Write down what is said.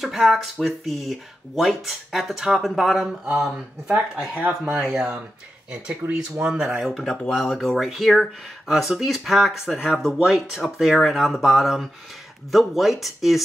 Packs with the white at the top and bottom. In fact, I have my Antiquities one that I opened up a while ago right here. So these packs that have the white up there and on the bottom, the white is